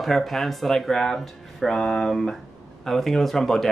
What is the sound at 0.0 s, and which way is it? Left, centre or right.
Speech, centre.